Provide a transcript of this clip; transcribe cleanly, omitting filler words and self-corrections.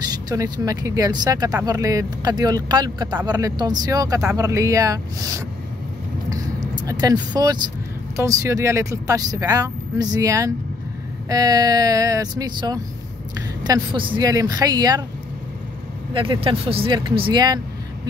شفتوني تما كي جالسة، كتعبر لي الدقة ديال القلب، كتعبر لي ال tension، كتعبر لي التنفس. ال tension ديالي 13 7 مزيان. سميتو التنفس ديالي مخير، قالت لي التنفس ديالك مزيان.